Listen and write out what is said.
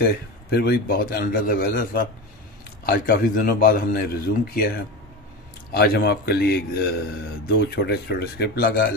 फिर वही बहुत under the weather था। आज काफ़ी दिनों बाद हमने रिज्यूम किया है। आज हम आपके लिए दो छोटे छोटे स्क्रिप्ट।